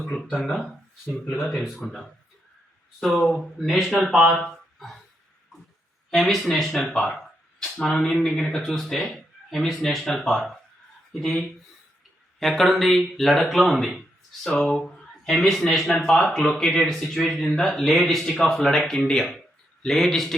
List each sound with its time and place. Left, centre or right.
0.0 s speech: centre
6.1 s speech: centre
9.0 s a sound: centre
9.6 s speech: centre
18.9 s speech: centre